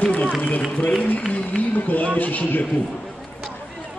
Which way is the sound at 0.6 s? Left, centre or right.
Centre.